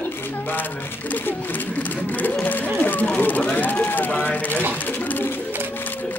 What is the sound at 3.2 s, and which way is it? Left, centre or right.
Speech, left.